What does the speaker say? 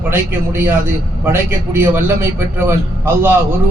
படைக்க முடியாது. படைக்கக்கூடிய வல்லமை பெற்றவன் அல்லாஹ்.